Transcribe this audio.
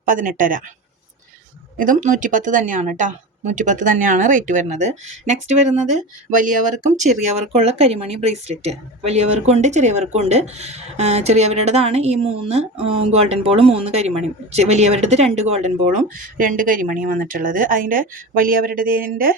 18.5. ഇതും 110 തന്നെയാണ് കേട്ടോ. 110 തന്നെയാണ് റേറ്റ് വരുന്നത്. നെക്സ്റ്റ് വരുന്നത് വലിയവർക്കും ചെറിയവർക്കുള്ള കരിമണി ബ്രേസ്ലെറ്റ്. വലിയവർക്കുണ്ട്, ചെറിയവർക്കുണ്ട്. ചെറിയവരുടേതാണ് ഈ 3 ഗോൾഡൻ ബോളും 3 കരിമണിയും. വലിയവരുടേത് 2 ഗോൾഡൻ ബോളും 2 കരിമണിയും വന്നിട്ടുള്ളത്. അതിന്റെ വലിയവരുടേതിന്റെ.